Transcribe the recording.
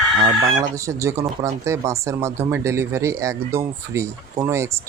আর বাংলাদেশের যে কোনো প্রান্তে বাসের মাধ্যমে ডেলিভারি একদম ফ্রি, কোনো এক্সট্রা।